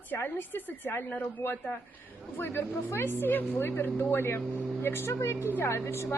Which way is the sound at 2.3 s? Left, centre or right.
Left.